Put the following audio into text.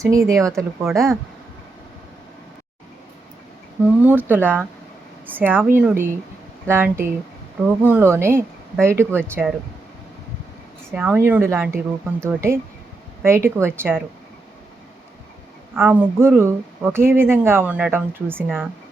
అశ్వినీ దేవతలు కూడా ముమ్మూర్తుల శావయునుడి లాంటి రూపంలోనే బయటకు వచ్చారు. శావయునుడి లాంటి రూపంతో బయటకు వచ్చారు. ఆ ముగ్గురు ఒకే విధంగా ఉండటం చూసిన.